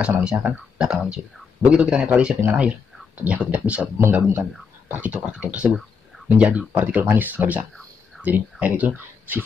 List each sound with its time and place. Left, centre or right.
0.0 s a man's voice: centre
5.7 s a sound: centre
6.2 s speech: centre